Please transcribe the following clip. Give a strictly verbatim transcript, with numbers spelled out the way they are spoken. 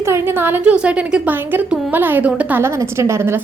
കഴിഞ്ഞ നാലഞ്ച് ദിവസമായിട്ട് എനിക്ക് ഭയങ്കര തുമ്മലായതുകൊണ്ട് തല നനച്ചിട്ടുണ്ടായിരുന്നില്ല.